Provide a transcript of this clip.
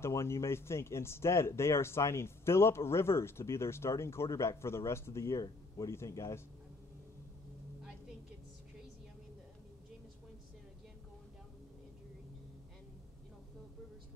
The one you may think. Instead, they are signing Philip Rivers to be their starting quarterback for the rest of the year. What do you think, guys? I think it's crazy. I mean, Jameis Winston again going down with an injury, and Philip Rivers.